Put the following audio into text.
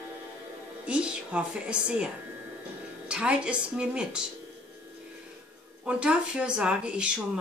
Ich hoffe es sehr. Teilt es mir mit. Und dafür sage ich schon mal.